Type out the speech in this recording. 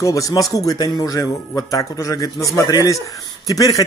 Области. Москву, говорит, они мы уже вот так вот уже, говорит, насмотрелись. Теперь хотим.